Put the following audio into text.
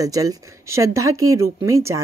जल श्रद्धा के रूप में जाना।